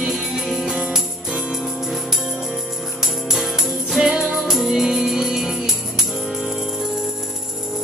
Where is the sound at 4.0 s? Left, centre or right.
Centre.